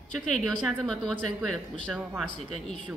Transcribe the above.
就可以留下这么多珍贵的古生物化石跟艺术。